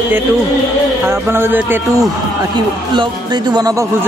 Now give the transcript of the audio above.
টেটু। আৰু আপোনালোকে যদি টেটু আঁকি টেটু বনাব খোজে।